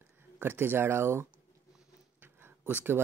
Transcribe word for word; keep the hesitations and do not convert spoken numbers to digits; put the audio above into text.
करते जा रहा हूँ। उसके बाद।